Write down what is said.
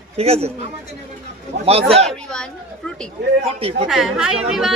ঠিক আছে, মাজা। এভরিওয়ান, ফ্রুটি। ফুটি ফুটি। হ্যাঁ, হাই এভরিওয়ান।